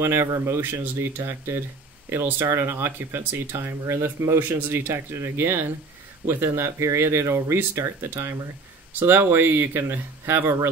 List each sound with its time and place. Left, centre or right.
0.0 s speech: right
3.5 s speech: right
4.4 s speech: right
6.2 s speech: right
8.0 s speech: right